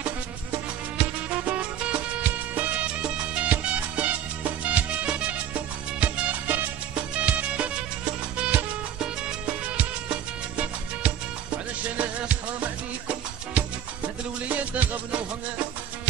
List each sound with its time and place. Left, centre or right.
0.9 s music: right
11.0 s music: right